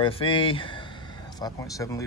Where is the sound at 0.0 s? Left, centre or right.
Centre.